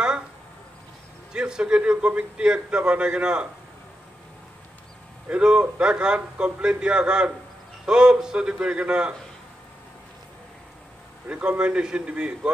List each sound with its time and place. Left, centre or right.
1.3 s a man's voice: centre
5.3 s a man's voice: centre
11.2 s a man's voice: right